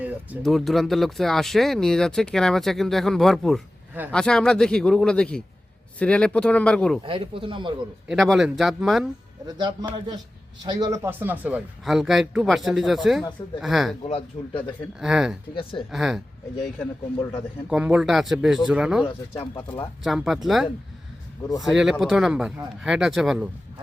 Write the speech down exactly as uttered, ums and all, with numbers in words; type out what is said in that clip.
যাচ্ছে। দূর দূরান্তের লোক আসে, নিয়ে যাচ্ছে, কেনা বেচা কিন্তু এখন ভরপুর। হ্যাঁ। আচ্ছা, আমরা দেখি গরুগুলো দেখি। সিরিয়ালের প্রথম নাম্বার গরু। হ্যাঁ, এটা প্রথম নাম্বার গরু। এটা বলেন জাতমান। এটা জাত মানে এটা সাইওয়ালের পার্সেন্ট আছে ভাই। হালকা একটু পার্সেন্টেজ আছে। হ্যাঁ। দেখেন, গলার ঝুলটা দেখেন। হ্যাঁ। ঠিক আছে। হ্যাঁ। এই যে এইখানে কম্বলটা দেখেন। কম্বলটা আছে বেশ জোরানো। খুব সুন্দর আছে, চাম পাতলা। চাম পাতলা। দেখেন, গরু height ভালো সিরিয়ালের প্রথম আছে। নাম্বার। হ্যাঁ। হাইট আছে ভালো।